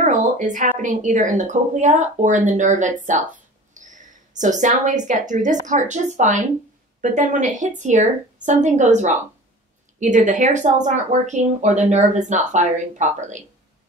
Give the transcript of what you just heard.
Is happening either in the cochlea or in the nerve itself. So sound waves get through this part just fine, but then when it hits here, something goes wrong. Either the hair cells aren't working or the nerve is not firing properly.